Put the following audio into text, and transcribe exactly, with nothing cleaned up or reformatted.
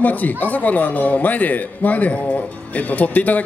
バッジ。あそこのあの前で、前で。あのえっと、取っていただ